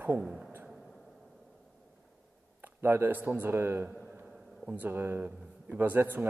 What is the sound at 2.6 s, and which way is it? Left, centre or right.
A man's voice, right.